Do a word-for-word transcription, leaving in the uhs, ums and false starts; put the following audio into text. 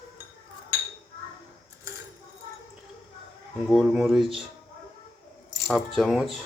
গোলমরিচ হাফ চামচ।